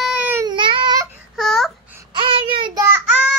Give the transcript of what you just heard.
Hope and the.